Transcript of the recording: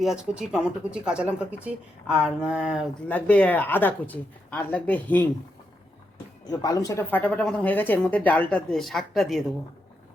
পেঁয়াজ কুচি, টমেটো কুচি, কাঁচা লঙ্কা কুচি, আর লাগবে আদা কুচি, আর লাগবে হিং। এবার পালং শাকটা ফাটা ফাটা মতন হয়ে গেছে, এর মধ্যে ডালটা শাকটা দিয়ে দেবো।